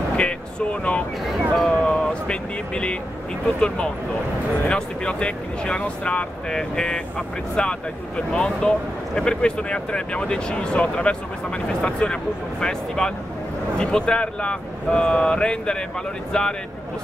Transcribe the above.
Che sono spendibili in tutto il mondo. I nostri pirotecnici, la nostra arte è apprezzata in tutto il mondo e per questo noi a Tre abbiamo deciso, attraverso questa manifestazione, appunto un festival, di poterla rendere e valorizzare il più possibile.